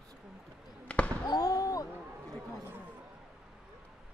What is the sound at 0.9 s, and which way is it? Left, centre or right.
Basketball bounce, centre.